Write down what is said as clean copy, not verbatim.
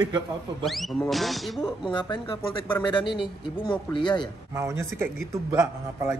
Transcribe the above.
Gak apa-apa, Bang. Ngomong-ngomong, Ibu mau ngapain ke Poltekpar Medan ini? Ibu mau kuliah ya? Maunya sih kayak gitu, Bang. Apalagi